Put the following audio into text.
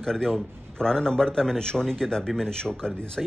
कर दिया। वो पुराना नंबर था, मैंने शो नहीं किया था, अभी मैंने शो कर दिया, सही।